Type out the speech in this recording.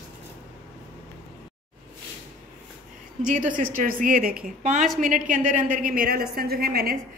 जी तो सिस्टर्स ये देखें, 5 मिनट के अंदर अंदर ये मेरा लहसुन जो है मैंने